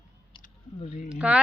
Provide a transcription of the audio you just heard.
अरे।